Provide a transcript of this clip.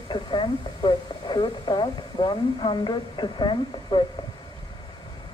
Percent wet. Third part 100% wet.